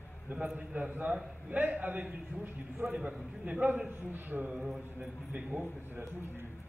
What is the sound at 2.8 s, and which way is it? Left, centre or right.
A man's voice, centre.